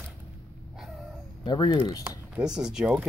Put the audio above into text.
Never used. This is joking.